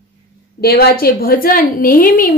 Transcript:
देवाचे भजन नेहमी.